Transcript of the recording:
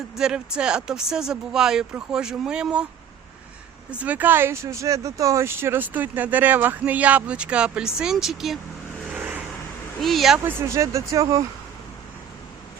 Деревце, а то все забуваю, проходжу мимо. Звикаєш вже до того, що ростуть на деревах не яблучка, а апельсинчики. І якось вже до цього.